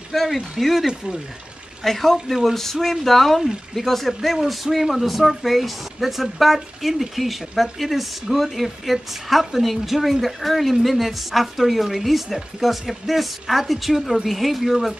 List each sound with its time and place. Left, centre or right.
0.1 s speech: centre
0.8 s speech: right
1.8 s speech: centre